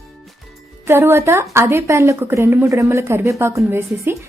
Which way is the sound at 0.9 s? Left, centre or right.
Right.